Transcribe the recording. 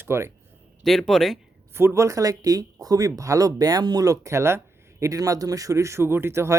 করে। এরপরে ফুটবল খেলা একটি খুবই ভালো ব্যায়ামমূলক খেলা। এটির মাধ্যমে শরীর সুগঠিত হয়।